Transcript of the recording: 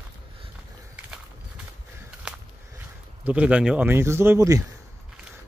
Dobre, Daniel, a není tu zdroj vody?